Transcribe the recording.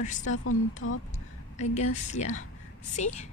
Stuff on top, I guess, yeah. See?